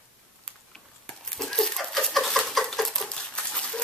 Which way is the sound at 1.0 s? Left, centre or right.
Centre.